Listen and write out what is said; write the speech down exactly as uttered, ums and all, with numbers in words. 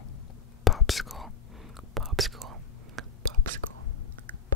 Popsicle, popsicle, popsicle.